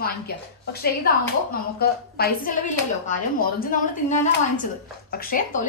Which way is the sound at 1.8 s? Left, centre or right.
Left.